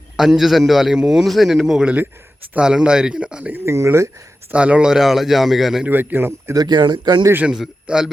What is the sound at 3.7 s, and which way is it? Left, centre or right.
Speech, right.